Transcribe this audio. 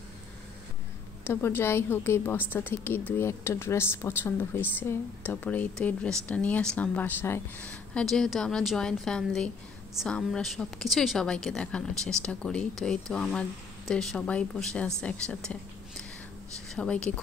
তারপর যাই হোক, এই বস্তা থেকে দুই একটা ড্রেস পছন্দ হয়েছে। তারপরে এই তো এই ড্রেসটা নিয়ে আসলাম বাসায়। আর যেহেতু আমরা joint family, so আমরা সব কিছুই সবাইকে দেখানোর চেষ্টা করি। তো এই তো আমাদের সবাই বসে আছে একসাথে, সবাইকে।